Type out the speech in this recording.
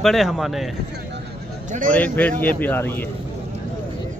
बड़े हमाने हैं और एक भेड़ ये भी आ रही है।